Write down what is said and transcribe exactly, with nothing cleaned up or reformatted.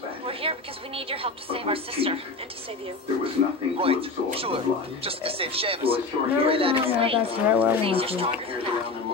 We're here because we need your help to save our sister. And to save you. There was nothing to Right, sure. absorb the blood. Just to save Seamus. No, no, no, that's right where I want to. Please, you're stronger than that.